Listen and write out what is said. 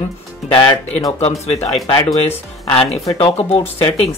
That comes with iPadOS. And if I talk about settings,